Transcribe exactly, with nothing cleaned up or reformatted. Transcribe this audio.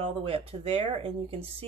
All the way up to there, and you can see.